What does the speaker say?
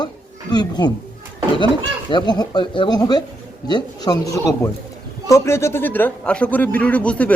দুই বোন, এখানে এবং হবে যে সংযোজক অব্যয়। তো প্রিয় ছাত্রছাত্রীরা, আশা করি ভিডিওটি বুঝতে পেরেছ।